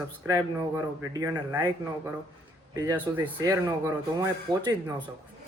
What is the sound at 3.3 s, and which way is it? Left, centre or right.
A man's voice, centre.